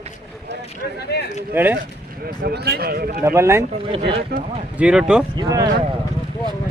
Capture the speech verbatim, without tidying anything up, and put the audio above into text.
ಹೇಳಿ. Double nine zero two.